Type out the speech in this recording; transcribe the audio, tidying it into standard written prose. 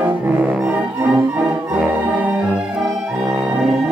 (no speech)